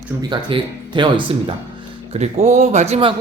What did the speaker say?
준비가 되어 있습니다. 그리고 마지막으로.